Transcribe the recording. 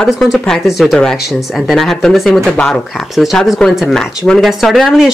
Is going to practice their directions, and then I have done the same with the bottle cap. So the child is going to match. You want to get started, Emily, and